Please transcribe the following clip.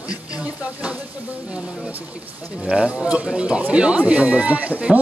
Je? To taky.